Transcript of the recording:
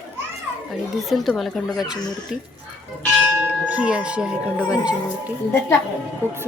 आणि दिसेल तुम्हाला खंडोबाची मूर्ती. ही अशी आहे खंडोबांची मूर्ती. खूप.